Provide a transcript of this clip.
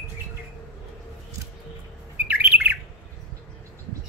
(no speech)